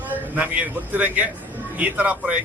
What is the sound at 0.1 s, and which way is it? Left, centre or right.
A man's voice, centre.